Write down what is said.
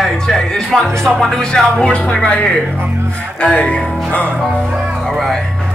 Hey, check. It's off my newest album, Horseplay, right here. Hey, all right.